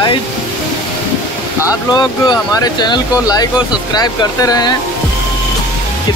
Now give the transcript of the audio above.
आप लोग हमारे चैनल को लाइक और सब्सक्राइब करते रहें।